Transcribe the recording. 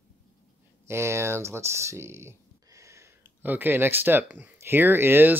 And let's see. Okay, next step. Here is